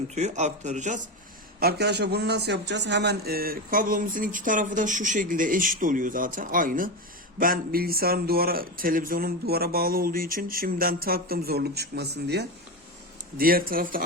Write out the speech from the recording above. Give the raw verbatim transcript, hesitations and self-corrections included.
Görüntüyü aktaracağız. Arkadaşlar, bunu nasıl yapacağız? Hemen e, kablomuzun iki tarafı da şu şekilde eşit oluyor zaten. Aynı. Ben bilgisayarım duvara, televizyonum duvara bağlı olduğu için şimdiden taktım zorluk çıkmasın diye. Diğer tarafta.